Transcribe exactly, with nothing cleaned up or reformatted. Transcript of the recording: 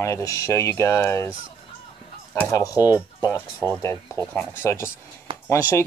Wanted to show you guys, I have a whole box full of Deadpool comics, so I just want to show you.